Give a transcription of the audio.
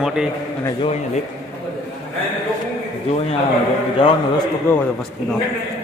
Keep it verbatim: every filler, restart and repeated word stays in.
મોટી. અને જો અહીંયા લીક, જો અહીંયા જવાનો રસ્તો કેવો છે મસ્તીનો.